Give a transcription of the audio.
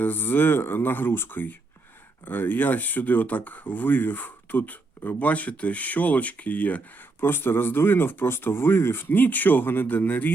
З нагрузкою. Я сюди отак вивів, тут, бачите, щолочки є. Просто роздвинув, просто вивів, нічого ніде не різав.